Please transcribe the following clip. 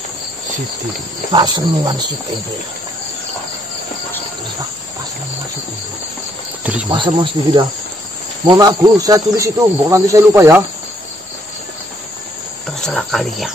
Siti. Pasemuan Siti. Tulis Pasemuan Siti dah. Mohon maaf, Guru, saya tulis itu, nanti saya lupa ya. Terserah kalian.